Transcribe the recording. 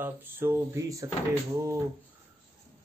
आप सो भी सकते हो।